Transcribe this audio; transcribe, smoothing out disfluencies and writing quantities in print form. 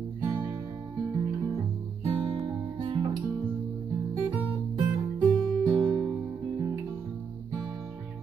(no speech)